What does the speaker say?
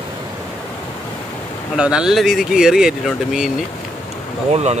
കണ്ടോ, നല്ല രീതിക്ക് എറിയേറ്റിട്ടുണ്ട് മീനിന്. മുകളിലാണ്.